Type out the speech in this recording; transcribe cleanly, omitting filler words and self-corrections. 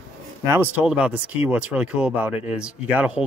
Now, I was told about this key. What's really cool about it is you got to hold